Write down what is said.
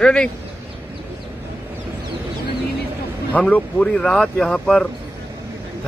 हम लोग पूरी रात यहाँ पर।